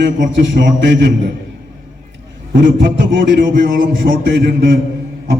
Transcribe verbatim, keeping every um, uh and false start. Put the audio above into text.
കുറച്ച് ഷോർട്ടേജ് ഉണ്ട്. ഒരു പത്ത് കോടി രൂപയോളം ഷോർട്ടേജ് ഉണ്ട്.